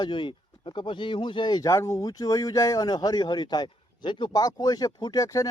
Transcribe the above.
જોઈએ, કે પછી શું છે, એ ઝાડવું ઊંચું વયું જાય અને હરી હરી થાય. જેટલું પાકું હોય છે, ફૂટેક છે ને.